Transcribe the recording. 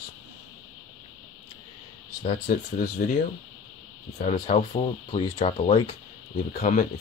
So that's it for this video. If you found this helpful, please drop a like, leave a comment if